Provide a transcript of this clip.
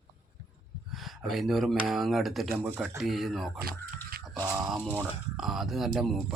അപ്പോൾ ഇന്നൊരു മാങ്ങ എടുത്തിട്ട് നമുക്ക് കട്ട് ചെയ്ത് നോക്കണം. അപ്പോൾ ആ മോഡൽ അത് നല്ല മൂപ്പാണ്.